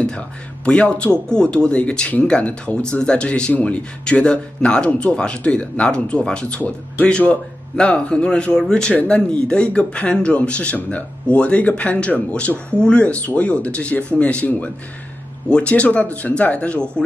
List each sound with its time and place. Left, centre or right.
0.7 s speech: centre